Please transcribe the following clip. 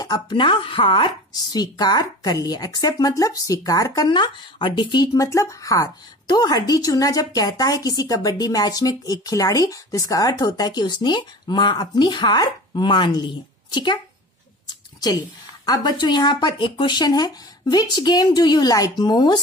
अपना हार स्वीकार कर लिया। एक्सेप्ट मतलब स्वीकार करना और डिफीट मतलब हार। तो हड्डी चूना जब कहता है किसी कबड्डी मैच में एक खिलाड़ी, तो इसका अर्थ होता है कि उसने अपनी हार मान ली है। ठीक है, चलिए अब बच्चों यहाँ पर एक क्वेश्चन है, which game do you like most?